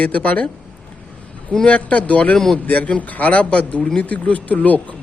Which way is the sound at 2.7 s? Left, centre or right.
Left.